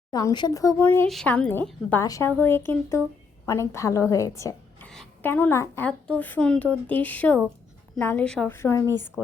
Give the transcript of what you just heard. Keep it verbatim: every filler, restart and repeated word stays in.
সংসদ ভবনের সামনে বাসা হয়ে কিন্তু অনেক ভালো হয়েছে, কেননা এত সুন্দর দৃশ্য নাহলে সবসময় মিস।